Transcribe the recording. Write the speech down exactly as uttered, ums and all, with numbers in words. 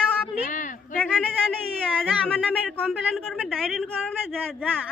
আপনি সেখানে জানি যা আমার নামে কমপ্লেন করবে, ডায়েরি করবে, যা যা।